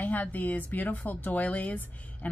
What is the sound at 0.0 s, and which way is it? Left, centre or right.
Speech, left.